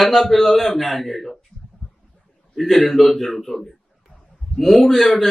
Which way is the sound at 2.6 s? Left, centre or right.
Centre.